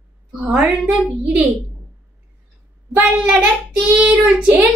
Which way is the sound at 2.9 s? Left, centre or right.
Centre.